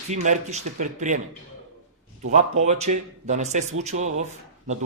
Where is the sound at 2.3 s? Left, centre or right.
Right.